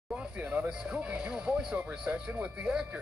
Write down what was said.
Walked in on a Scooby-Doo voiceover session with the actor.